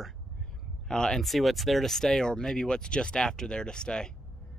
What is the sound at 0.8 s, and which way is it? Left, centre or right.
Speech, centre.